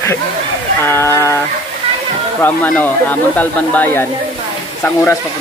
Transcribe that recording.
From Montalban Bayan, isang oras papunta.